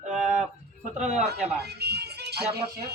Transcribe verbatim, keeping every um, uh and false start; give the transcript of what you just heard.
अ, पत्रव्यवहार केला. त्या अध्यक्ष.